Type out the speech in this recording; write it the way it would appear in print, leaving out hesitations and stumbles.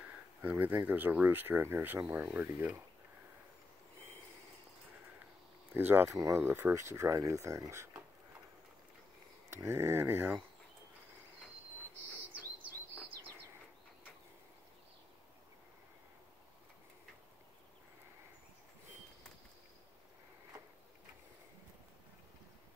And we think there's a rooster in here somewhere. Where'd he go? He's often one of the first to try new things. Anyhow.